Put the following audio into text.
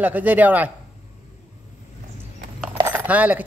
Là cái dây đeo này, hai là cái.